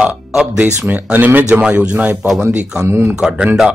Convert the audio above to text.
अब देश में अनियमित जमा योजनाएं पाबंदी कानून का डंडा।